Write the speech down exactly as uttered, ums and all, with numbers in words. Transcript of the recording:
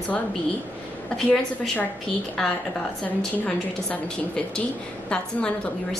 Peninsula B. Appearance of a shark peak at about seventeen hundred to seventeen fifty. That's in line with what we were